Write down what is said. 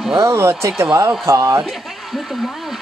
Well, we'll take the wild card. With the wild